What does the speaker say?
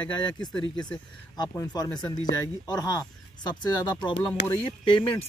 या किस तरीके से आपको इन्फॉर्मेशन दी जाएगी। और हाँ, सबसे ज़्यादा प्रॉब्लम हो रही है पेमेंट्स।